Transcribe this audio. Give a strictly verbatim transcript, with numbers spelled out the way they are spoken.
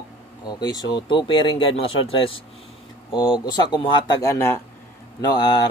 Okay, so two pairing guide mga swertres. Og usa ko mohatag ana, no, uh,